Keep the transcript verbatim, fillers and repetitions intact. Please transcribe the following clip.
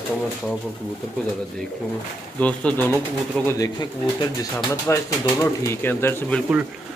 तो मैं शौक और कबूतर को ज़रा देख लूँगा। दोस्तों, दोनों कबूतरों को देखें, कबूतर जिसामत वाइज तो दोनों ठीक है, अंदर से बिल्कुल।